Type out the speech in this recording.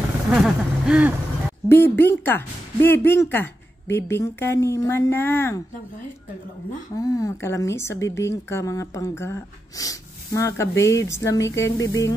Bibingka, bibingka, bibingka ni Manang. Oh, kalami sa bibingka, mga pangga. Mga ka-babes, lami kayong bibingka.